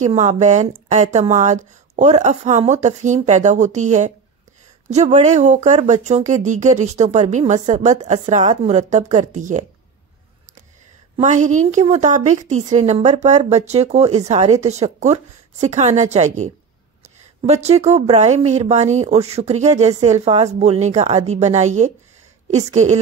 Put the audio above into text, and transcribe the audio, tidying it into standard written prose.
के माबैन एतमाद और अफहाम तफ़हीम पैदा होती है, जो बड़े होकर बच्चों के दीगर रिश्तों पर भी मुस्बत असरात मुरत्तब करती है। माहिरीन के मुताबिक तीसरे नंबर पर बच्चे को इजहार तशक्कुर सिखाना चाहिए। बच्चे को बराए मेहरबानी और शुक्रिया जैसे अल्फाज बोलने का आदी बनाइए। इसके।